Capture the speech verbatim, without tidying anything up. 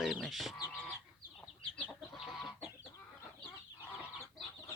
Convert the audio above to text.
İmiş.